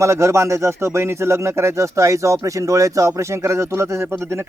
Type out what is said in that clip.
मला घर बांधायचं असतं, बहिणीचं लग्न करायचं असतं, आईचं ऑपरेशन, डोळ्याचं ऑपरेशन करायचं, तुला तशा पद्धतीने.